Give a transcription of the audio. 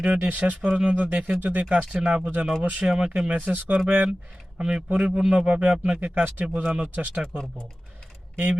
ভিডিওটি শেষ পর্যন্ত দেখে যদি কাজটি না বোঝেন অবশ্যই আমাকে মেসেজ করবেন, আমি পরিপূর্ণভাবে আপনাকে কাজটি বোঝানোর চেষ্টা করব। এই।